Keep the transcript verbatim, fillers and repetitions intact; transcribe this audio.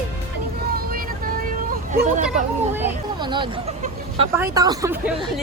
Uwi na tayo. Huwag ka na umuwi. Sumunod. Papakita ko yung.